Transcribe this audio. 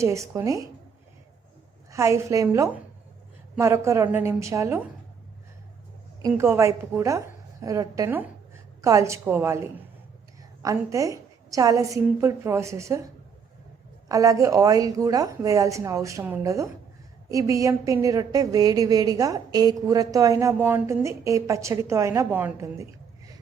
చేసుకొని హై ఫ్లేమ్లో మరొక 2 నిమిషాలు ఇంకోవైపు కూడా రొట్టెను కాల్చుకోవాలి. అంతే, చాలా సింపుల్ ప్రాసెస్. అలాగే ఆయిల్ కూడా వేయాల్సిన అవసరం ఉండదు. ఈ బియ్యం పిండి రొట్టె వేడి వేడిగా ఏ కూరతో అయినా బాగుంటుంది, ఏ పచ్చడితో అయినా బాగుంటుంది.